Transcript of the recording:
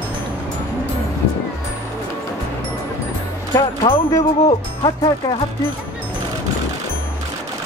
자, 가운데 보고 하트 할까요? 하트?